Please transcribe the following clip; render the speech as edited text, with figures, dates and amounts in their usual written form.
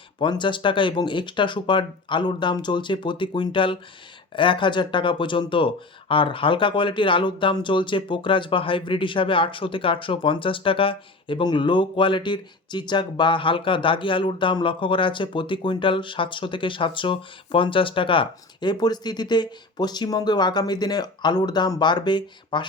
50 টাকা এবং extra super আলুর দাম চলছে প্রতি কুইন্টাল 1000 টাকা পর্যন্ত। আর হালকা কোয়ালিটির আলুর দাম চলছে পোখরাজ বা হাইব্রিড হিসাবে 800 থেকে 850 টাকা এবং লো কোয়ালিটির চিচাক বা হালকা দাগি আলুর দাম লক্ষ্য করা আছে প্রতি কুইন্টাল 700 থেকে 750 টাকা। এই পরিস্থিতিতে পশ্চিমবঙ্গেও আগামী দিনে আলুর দাম বাড়বে।